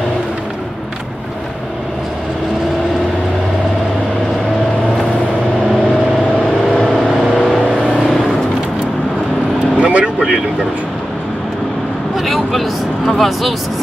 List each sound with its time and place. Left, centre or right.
6.7 s vehicle: centre
9.8 s vehicle: right
12.2 s vehicle: centre